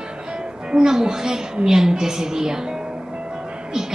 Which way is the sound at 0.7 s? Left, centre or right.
Centre.